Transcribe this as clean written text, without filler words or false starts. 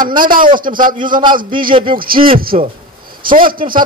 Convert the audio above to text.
نڈا اوس تَمہِ ساتہٕ، یُس زَن آز BJP یُک چیف چھُ، سُہ اوس تَمہِ ساتہٕ۔